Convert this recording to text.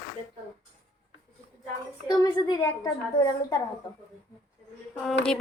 তুমি যদি একটা দৌড়ালো তার হতো।